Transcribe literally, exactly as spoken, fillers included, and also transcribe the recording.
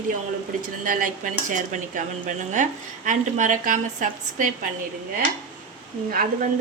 Video உங்களுக்கு பிடிச்சிருந்தா like பண்ணி, ஷேர் பண்ணி, கமெண்ட் பண்ணுங்கள். அண்ட் மறக்காமல் சப்ஸ்கிரைப் பண்ணிடுங்க. அது வந்து.